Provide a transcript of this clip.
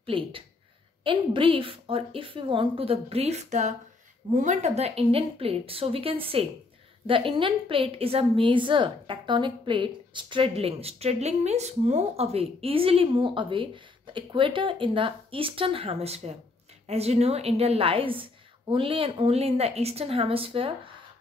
Plate. In brief, or if we want to the brief the movement of the Indian plate, so we can say the Indian plate is a major tectonic plate straddling. Straddling means move away, easily move away the equator in the eastern hemisphere. As you know, India lies only and only in the eastern hemisphere.